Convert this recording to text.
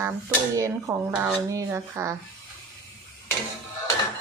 ามตู้เย็นของเรานี่แหละค่ะ